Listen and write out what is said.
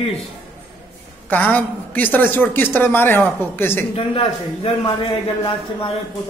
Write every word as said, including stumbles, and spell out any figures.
कहाँ किस तरह से चोट किस तरह मारे हो आपको, कैसे? डंडा से इधर मारे, इधर लात से मारे।